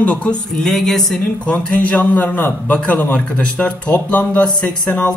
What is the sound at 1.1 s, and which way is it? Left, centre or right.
A man's voice, centre.